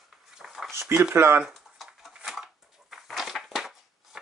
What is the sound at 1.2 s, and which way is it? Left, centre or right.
Speech, right.